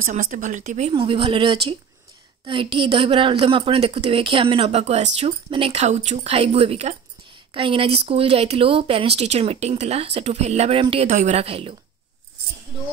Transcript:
ସମସ୍ତେ ଭଲରେ ଥିବେ, ମୁଁ ବି ଭଲରେ ଅଛି। ତ ଏଠି ଦହିବରା ଆଳୁଦମ ଆପଣ ଦେଖୁଥିବେ କି ଆମେ ନେବାକୁ ଆସିଛୁ, ମାନେ ଖାଉଛୁ, ଖାଇବୁ ଏବିକା, କାହିଁକିନା ଆଜି ସ୍କୁଲ ଯାଇଥିଲୁ, parents teacher meeting ଥିଲା। ସେଠୁ ଫେରିଲା ବେଳେ ଆମେ ଟିକେ ଦହିବରା ଖାଇଲୁ।